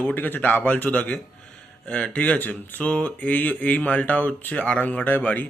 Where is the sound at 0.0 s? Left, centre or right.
Left.